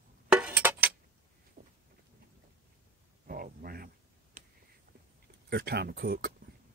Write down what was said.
Oh man, it's time to cook.